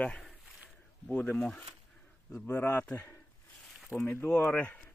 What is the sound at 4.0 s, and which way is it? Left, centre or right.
Speech, left.